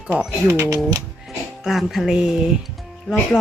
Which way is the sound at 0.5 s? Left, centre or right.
Right.